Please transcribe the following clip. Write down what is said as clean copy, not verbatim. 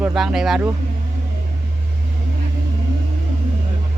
รถวางใดวาดู